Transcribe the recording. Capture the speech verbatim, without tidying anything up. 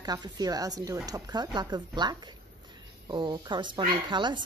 After a few hours and do a top coat, like of black or corresponding colour.